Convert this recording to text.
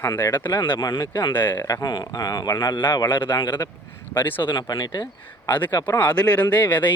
அந்த இடத்துல அந்த மண்ணுக்கு அந்த ரகம் நல்லா வளருதாங்கிறத பரிசோதனை பண்ணிவிட்டு அதுக்கப்புறம் அதிலிருந்தே விதை.